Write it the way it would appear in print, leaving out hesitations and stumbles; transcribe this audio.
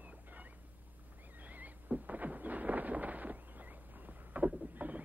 (no speech)